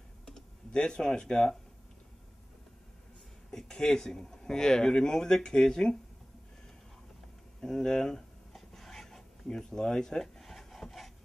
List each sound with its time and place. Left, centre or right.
0.2 s computer keyboard: centre
3.5 s speech: centre
7.6 s a sound: centre